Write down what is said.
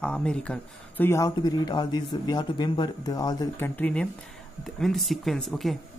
American. So you have to be read all these, we have to remember all the country name in the sequence, okay.